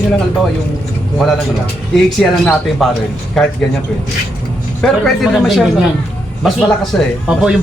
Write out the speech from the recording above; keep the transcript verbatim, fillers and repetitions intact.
Nyo lang halimbawa yung wala nang ano, iiksiyan lang natin yung barrel, kahit ganyan pwede. Pero pwede naman siya, Ganyan. mas malakas eh. Opo, yung.